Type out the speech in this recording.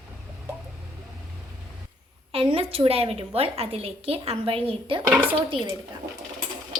എണ്ണ ചൂടായി വരുമ്പോൾ അതിലേക്ക് അമ്പഴങ്ങിയിട്ട് ഒന്ന് സോട്ട് ചെയ്തെടുക്കാം.